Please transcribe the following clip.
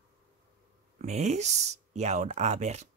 ¿Veis? Y ahora, a ver.